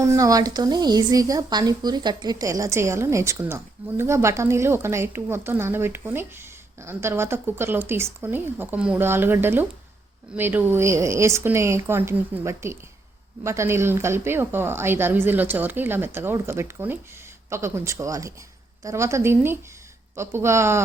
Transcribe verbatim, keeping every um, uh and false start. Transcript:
ఉన్న వాటితోనే ఈజీగా పానీపూరి కట్లెట్ ఎలా చేయాలో నేర్చుకుందాం. ముందుగా బఠానీలు ఒక నైట్ మొత్తం నానబెట్టుకొని, తర్వాత కుక్కర్లో తీసుకొని ఒక మూడు ఆలుగడ్డలు, మీరు వేసుకునే క్వాంటిటీని బట్టి బఠానీలను కలిపి ఒక ఐదు ఆరు విజిల్లు వచ్చే వరకు ఇలా మెత్తగా ఉడకబెట్టుకొని పక్కకు ఉంచుకోవాలి. తర్వాత దీన్ని పప్పుగా.